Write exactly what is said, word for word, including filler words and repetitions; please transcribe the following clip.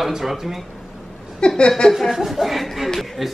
Interrupting me? It's